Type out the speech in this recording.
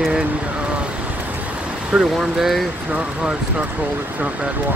And pretty warm day. It's not hot, it's not cold, it's not bad.